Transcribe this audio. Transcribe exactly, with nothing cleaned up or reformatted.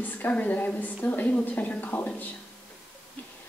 Discover that I was still able to enter college.